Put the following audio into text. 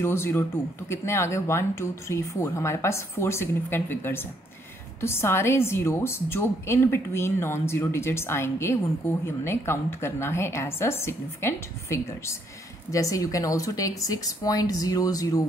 002, तो कितने आ गए? 1 2 3 4, हमारे पास 4 सिग्निफिकेंट फिगर्स हैं। तो सारे जीरोस जो in between non zero digits आएंगे उनको हमने काउंट करना है as a significant figures. जैसे you can also take 6.001।